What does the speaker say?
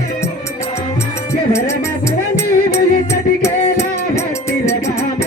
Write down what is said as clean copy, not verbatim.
ఎవర మగువ నీవు ఇచ్చటికేలా భక్తిర భామ.